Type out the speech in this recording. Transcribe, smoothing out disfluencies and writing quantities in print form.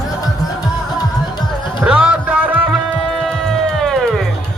রথ দাঁড়াবে।